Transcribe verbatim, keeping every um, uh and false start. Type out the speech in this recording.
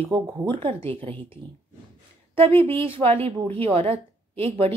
को घूर कर देख रही थी। तभी बीच वाली बूढ़ी औरत एक बड़ी।